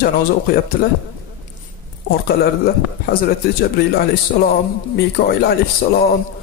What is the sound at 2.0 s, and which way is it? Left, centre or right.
A man's voice, left.